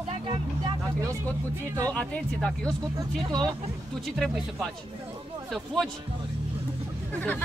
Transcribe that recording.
Dacă eu scot cuțitul, atenție, dacă eu scot cuțitul, tu ce trebuie să faci? Să fugi! Să